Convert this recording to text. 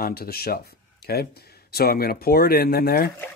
Onto the shelf. Okay, so I'm going to pour it in there.